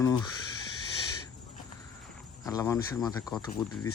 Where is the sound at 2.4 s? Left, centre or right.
Centre.